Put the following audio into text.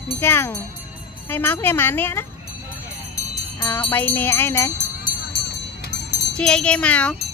អញ្ចឹងហើយមកគ្នាប៉ុន្មាននាក់ណា?អ3នាក់ឯណា។ជិះអីគេមក?